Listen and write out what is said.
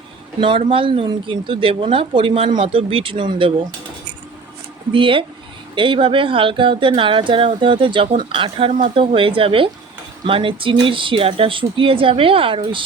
Normal নুন কিন্তু দেব না, পরিমাণ মতো বিট নুন দেব। দিয়ে এইভাবে হালকা হতে নাড়াচাড়া হতে হতে যখন আঠার মতো হয়ে যাবে, মানে চিনির শিরাটা শুকিয়ে যাবে আর ওই।